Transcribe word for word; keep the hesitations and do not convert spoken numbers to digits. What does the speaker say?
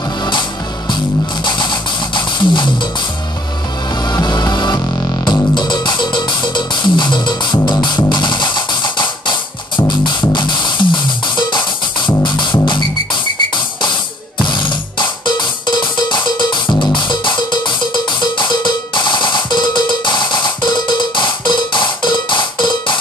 (no speech)